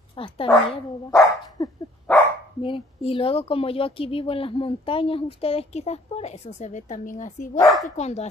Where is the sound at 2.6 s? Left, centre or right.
Centre.